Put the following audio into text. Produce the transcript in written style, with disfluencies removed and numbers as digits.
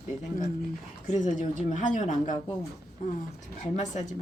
내 생각. 그래서 요즘 한의원 안 가고 발 마사지.